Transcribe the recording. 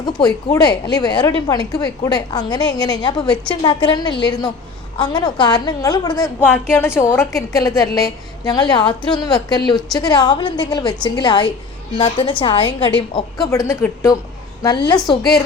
പോയിക്കൂടെ, അല്ലെങ്കിൽ വേറെ എവിടെയും പണിക്ക് പോയിക്കൂടെ, അങ്ങനെ എങ്ങനെ ഞാൻ ഇപ്പോൾ വെച്ചുണ്ടാക്കൽ തന്നെ ഇല്ലായിരുന്നു അങ്ങനെ. കാരണം നിങ്ങൾ ഇവിടുന്ന് ബാക്കിയാണ് ചോറൊക്കെ എനിക്കല്ലേ തരല്ലേ, ഞങ്ങൾ രാത്രി ഒന്നും വെക്കലില്ല, ഉച്ചക്ക് രാവിലെ എന്തെങ്കിലും വെച്ചെങ്കിലായി, എന്നാൽ തന്നെ ചായയും കടിയും ഒക്കെ ഇവിടുന്ന് കിട്ടും, നല്ല സുഖമായിരുന്നു.